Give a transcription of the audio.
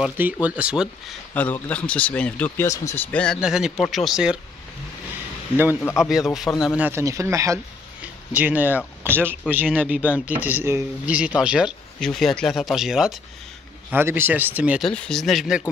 الوردي والأسود، هذا هكذا 75 في deux pièces 75. عندنا ثاني porte-chaussures اللون الأبيض وفرنا منها ثاني في المحل. تجي هنا قجر ويجي هنا بيبان des étagères، يجوا فيها ثلاثة طاجيرات، هذه بسعر 600 ألف. زدنا جبنا لكم.